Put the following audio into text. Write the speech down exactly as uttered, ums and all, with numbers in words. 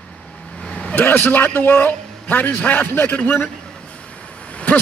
Dancing like the world, how these half-naked women.